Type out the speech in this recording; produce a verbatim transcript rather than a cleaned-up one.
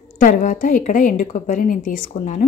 తర్వాత ఇక్కడ ఎండు కొబ్బరి నేను తీసుకున్నాను.